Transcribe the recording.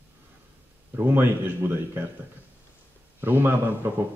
Római és budai kertek. Rómában Prokop.